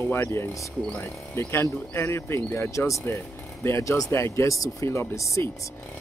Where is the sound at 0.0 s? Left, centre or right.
Left.